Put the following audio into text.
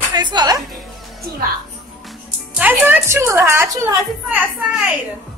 How you call it? Chula. That's not chulha. Chulha is the fire side.